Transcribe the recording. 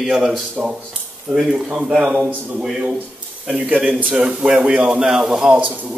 Yellow stocks, and then you'll come down onto the Weald and you get into where we are now, the heart of the